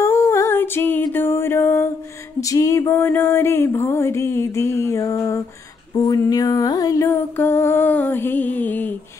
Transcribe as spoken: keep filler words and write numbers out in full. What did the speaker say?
ଆଜି ଦୂର, ଜୀବନରେ ଭରି ଦିଅ ପୁଣ୍ୟ ଆଲୋକ ହେ।